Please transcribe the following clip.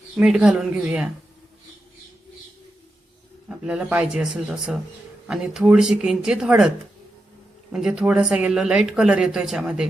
मीठ घालून घेऊया आपल्याला पाहिजे असेल तसं, आणि थोडीशी किंचित हळद, म्हणजे थोडासा yellow light colour येतो याच्यामध्ये.